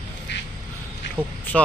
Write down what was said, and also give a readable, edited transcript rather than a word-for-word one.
ทุกซ